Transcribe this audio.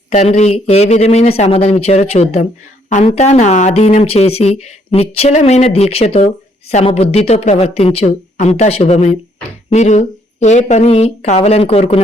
తండ్రి ఏ విధమైన సమాధానం ఇచ్చారో చూద్దాం. అంతా నా ఆధీనం చేసి నిశ్చలమైన దీక్షతో సమబుద్ధితో ప్రవర్తించు, అంతా శుభమే. మీరు ఏ పని కావాలని కోరుకున్న.